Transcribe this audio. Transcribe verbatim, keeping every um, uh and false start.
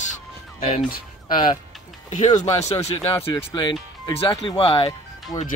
And uh, here's my associate now to explain exactly why we're.